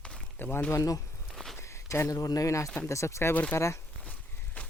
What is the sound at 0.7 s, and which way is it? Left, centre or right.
Speech, left.